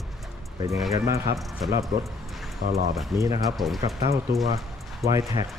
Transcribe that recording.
เป็นยังไงกันบ้างครับสำหรับรถหล่อๆแบบนี้นะครับผมกับเต้าตัว Wildtrak.